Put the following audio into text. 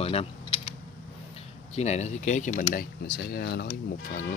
M5. Chiếc này nó thiết kế cho mình đây, mình sẽ nói một phần luôn.